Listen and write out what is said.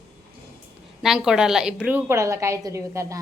ನಂಗೆ ಕೊಡಲ್ಲ, ಇಬ್ರಿಗೂ ಕೊಡಲ್ಲ ಕಾಯಿ ತುರಿಬೇಕಾದ್ರೆ.